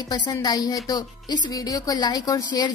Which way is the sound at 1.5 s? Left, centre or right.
Left.